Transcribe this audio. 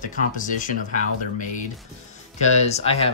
The composition of how they're made, because I have